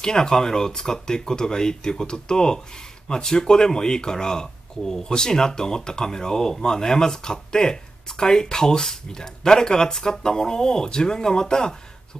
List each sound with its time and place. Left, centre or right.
0.0 s speech: centre